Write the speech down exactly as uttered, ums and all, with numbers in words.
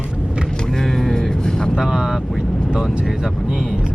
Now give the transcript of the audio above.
오늘 담당하고 있던 재해자분이.